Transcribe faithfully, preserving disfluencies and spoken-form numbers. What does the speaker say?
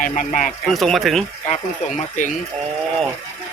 มันมา เพิ่งส่งมาถึง ครับเพิ่งส่งมาถึง โอ้